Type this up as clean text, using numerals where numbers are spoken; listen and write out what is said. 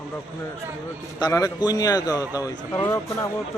আমরা ওখানে সঠিকভাবে কিছু তারারে কই নিয়ে যাওয়া হয়েছে? তারা ওখানে আপাতত।